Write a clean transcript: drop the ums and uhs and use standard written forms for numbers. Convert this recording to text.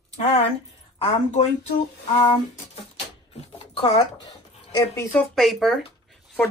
And I'm going to cut a piece of paper for